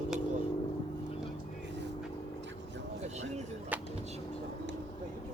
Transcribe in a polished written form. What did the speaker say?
그러니까 힘을 주면 안 돼.